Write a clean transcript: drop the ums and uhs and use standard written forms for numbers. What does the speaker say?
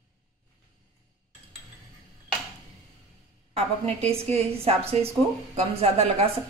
आप अपने टेस्ट के हिसाब से इसको कम ज़्यादा लगा सकते।